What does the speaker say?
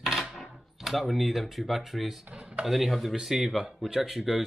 That would need them two batteries. And then you have the receiver, which actually goes